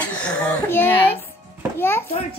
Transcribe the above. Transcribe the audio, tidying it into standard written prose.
Yes. Yes.